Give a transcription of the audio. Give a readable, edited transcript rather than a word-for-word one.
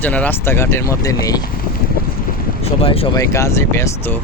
রাস্তাঘাটের মধ্যে নেই, সবাই সবাই কাজে ব্যস্ত।